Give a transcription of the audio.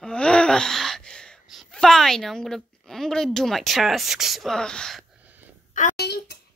Ugh. Fine, I'm gonna do my tasks. Ugh.